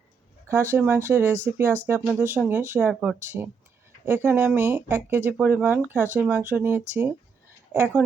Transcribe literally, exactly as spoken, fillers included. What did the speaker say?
খাসির মাংসের রেসিপি আজকে আপনাদের সঙ্গে শেয়ার করছি। এখানে আমি এক কেজি পরিমাণ খাসির মাংস নিয়েছি। এখন।